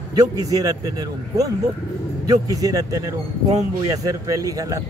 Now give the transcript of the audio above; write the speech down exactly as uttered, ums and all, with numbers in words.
Yo quisiera tener un combo, yo quisiera tener un combo y hacer feliz a las